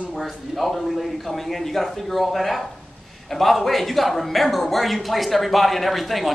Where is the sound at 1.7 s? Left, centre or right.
Centre.